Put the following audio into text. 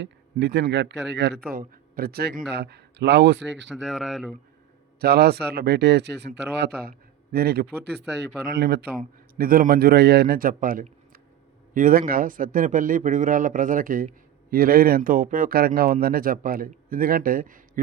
నితిన్ గడ్కరీ గారితో ప్రత్యేకంగా లావు శ్రీకృష్ణదేవరాయలు చాలాసార్లు భేటీ చేసిన తర్వాత దీనికి పూర్తి స్థాయి పనుల నిమిత్తం నిధులు మంజూరు అయ్యాయని చెప్పాలి. ఈ విధంగా సత్తెనపల్లి, పిడుగురాళ్ళ ప్రజలకి ఈ రైలు ఎంతో ఉపయోగకరంగా ఉందనే చెప్పాలి. ఎందుకంటే.